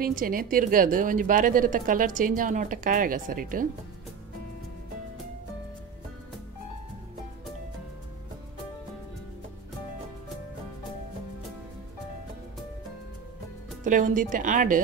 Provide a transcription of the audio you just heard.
ಇಂಚೆನೆ ತಿರ್ಗದು ಒಂಜಿ ಬಾರೆದೆರತ colour change ಆವನೊಟ್ಟ ಕಾಯಗ ಸರಿಟು. ತುಲೆ ಒಂದಿತ್ತೆ ಆಡು.